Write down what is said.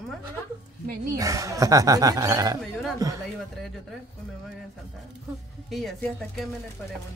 Venía. Vení, tráeme, llorando. La iba a traer yo otra vez, pues mi mamá vive en Santa Ana. Y así hasta que me le paré.